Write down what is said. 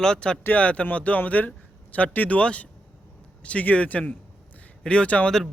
চারটি আয়াতের মাধ্যমে আমাদের চারটি দোয়া শিখিয়ে দিয়েছেন। এটি হচ্ছে আমাদের।